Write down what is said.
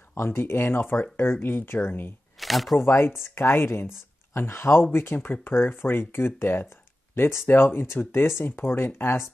on the end of our earthly journey and provides guidance on how we can prepare for a good death. Let's delve into this important aspect.